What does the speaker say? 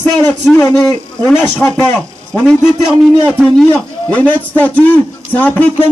Ça là-dessus, on lâchera pas. On est déterminé à tenir et notre statut, c'est un peu comme